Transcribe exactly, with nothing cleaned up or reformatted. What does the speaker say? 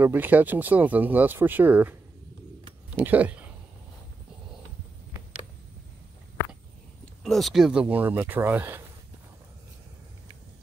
Be catching something, that's for sure. Okay. Let's give the worm a try.